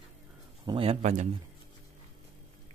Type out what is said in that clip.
Lumayan panjangnya.